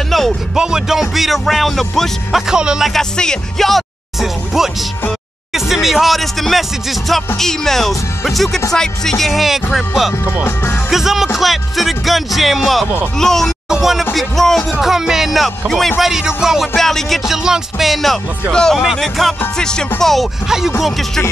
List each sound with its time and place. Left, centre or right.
0.6 s music: centre
2.9 s speech: centre
5.5 s music: centre
10.4 s speech: left
10.9 s music: centre
16.7 s music: centre